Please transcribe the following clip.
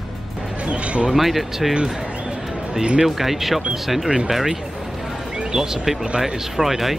Well, we made it to the Millgate Shopping Centre in Bury. Lots of people about. It's Friday.